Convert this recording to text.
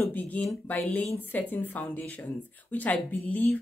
Begin by laying certain foundations, which I believe